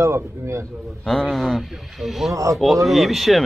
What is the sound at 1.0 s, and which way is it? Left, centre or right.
Speech, centre.